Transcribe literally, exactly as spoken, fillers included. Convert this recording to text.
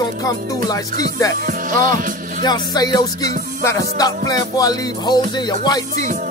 Gon' come through like skeet that. Uh, young Sayoski, better stop playing before I leave holes in your white tee.